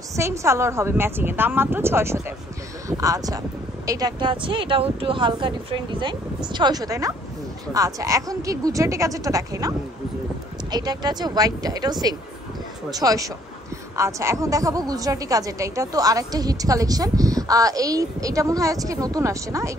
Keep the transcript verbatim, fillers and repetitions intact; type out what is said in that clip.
Same salwar হবে matching এ, দাম মাত্র ছয়শোতে। আচ্ছা, এটা একটা আছে, এটাও একটু হালকা ডিফারেন্ট ডিজাইন, ছয়শো তাই না? আচ্ছা, এখন কি গুজরাটি কাজেরটা দেখাই না? এটা একটা আছে হোয়াইটটা, এটাও সেম ছয়শো। আচ্ছা, এখন দেখাবো গুজরাটি কাজেরটা। এটা তো আরেকটা হিট কালেকশন। এই এটা মনে হয় আজকে নতুন আসছে না?